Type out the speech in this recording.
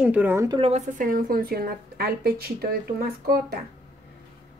Cinturón tú lo vas a hacer en función al pechito de tu mascota.